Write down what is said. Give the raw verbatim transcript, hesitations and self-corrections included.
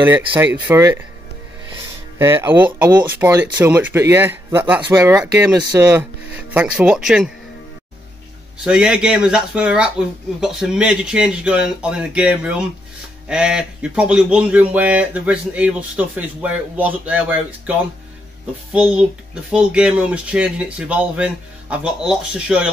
Really excited for it. Uh, I won't, I won't spoil it too much, but yeah, that, that's where we're at, gamers, so thanks for watching. So yeah, gamers, that's where we're at. We've, we've got some major changes going on in the game room. Uh, you're probably wondering where the Resident Evil stuff is, where it was up there, where it's gone. The full, the full game room is changing, it's evolving. I've got lots to show you.